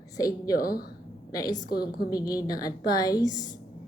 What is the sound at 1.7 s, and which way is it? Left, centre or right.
Speech, left.